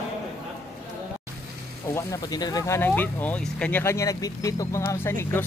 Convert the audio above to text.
Oh, wa na pati na daghan ang bit. Oh, kanya-kanya nagbitbit og mga unsa ni.